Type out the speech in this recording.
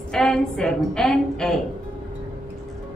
And 7 and 8.